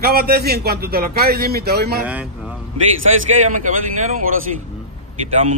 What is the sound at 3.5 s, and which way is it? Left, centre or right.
Speech, right.